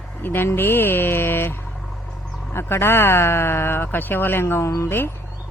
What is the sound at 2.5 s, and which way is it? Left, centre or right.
Speech, left.